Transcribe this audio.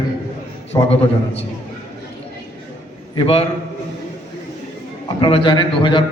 স্বাগত জানাচ্ছি। এবার আপনারা জানেন 2000।